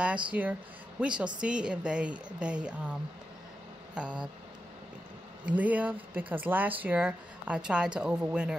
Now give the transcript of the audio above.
Last year. We shall see if they live, because last year I tried to overwinter.